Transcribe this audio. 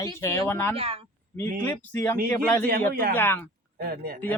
แฉวันนั้น มีคลิปเสียง เก็บรายละเอียดทุกอย่าง เออ เนี่ย